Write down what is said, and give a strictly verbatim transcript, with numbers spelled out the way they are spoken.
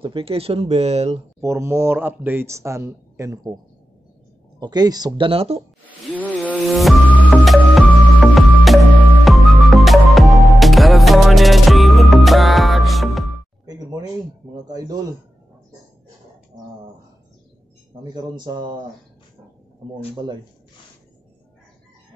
Notification bell for more updates and info. Okay, sugdan na nato. You, you, you. California dreaming about you. Okay, good morning mga ka-idol. Ah, kami karon sa amoang balay.